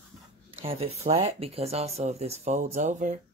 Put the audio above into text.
Have it flat because also if this folds over,